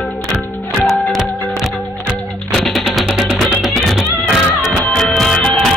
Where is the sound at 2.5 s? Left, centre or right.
Centre.